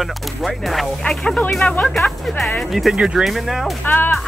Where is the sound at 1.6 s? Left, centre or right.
Left.